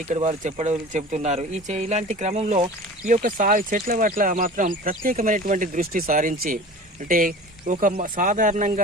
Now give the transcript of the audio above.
ఇక్కడ వారు చెబుతున్నారు. ఇలాంటి క్రమంలో ఈ యొక్క చెట్ల పట్ల మాత్రం ప్రత్యేకమైనటువంటి దృష్టి సారించి, అంటే ఒక సాధారణంగా.